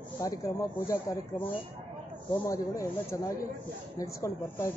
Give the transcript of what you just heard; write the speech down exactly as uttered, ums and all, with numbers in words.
ಕಾರ್ಯಕ್ರಮ, ಪೂಜಾ ಕಾರ್ಯಕ್ರಮ, ಹೋಮಾದಿಗಳು ಎಲ್ಲ ಚೆನ್ನಾಗಿ ನಡೆಸ್ಕೊಂಡು ಬರ್ತಾ ಇದ್ದಾರೆ.